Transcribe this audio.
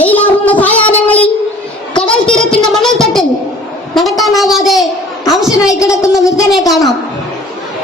വെയിലാറുന്ന സായാഹ്നങ്ങളിൽ കടൽ തീരത്തിന്റെ മണൽത്തട്ടിൽ നടക്കാനാവാതെ അവശനായി കിടക്കുന്ന വൃദ്ധനെ കാണാം.